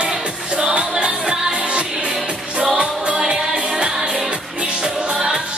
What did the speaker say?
Чтоб растали, чтоб горя не знали, и чтоб.